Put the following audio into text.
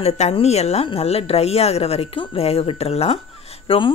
அந்த தண்ணியெல்லாம் நல்லா ட்ரை ஆகிற வரைக்கும் வேக விட்டுறலாம். ரொம்ப